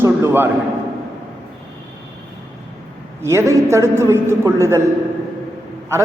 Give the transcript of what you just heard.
சொல்லுவார்கள். எதை தடுத்து வைத்துக் கொள்ளுதல்?